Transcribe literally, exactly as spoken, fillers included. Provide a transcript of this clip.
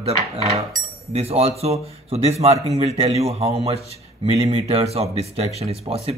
The, uh, this also, so this marking will tell you how much millimeters of distraction is possible.